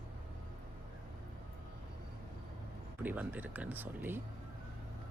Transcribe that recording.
இப்படி வந்திருக்குன்னு சொல்லி.